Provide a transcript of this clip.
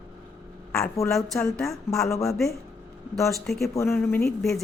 আর পোলাও চালটা ভালোভাবে 10 থেকে 15 মিনিট ভেজে।